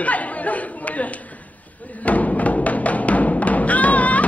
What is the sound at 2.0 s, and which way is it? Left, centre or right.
Music, left.